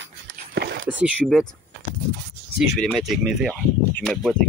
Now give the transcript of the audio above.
Bah, si je suis bête, si je vais les mettre avec mes verres. J'ai ma boîte avec.